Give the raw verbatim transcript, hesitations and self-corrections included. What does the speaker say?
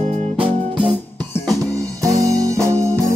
(no speech)